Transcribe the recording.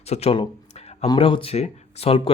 So চলো আমরা হচ্ছে সলভ।